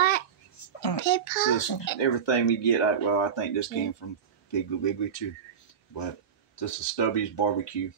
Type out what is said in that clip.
Paper. Just everything we get, well, I think this came from Piggly Wiggly too. But this is Stubby's Barbecue.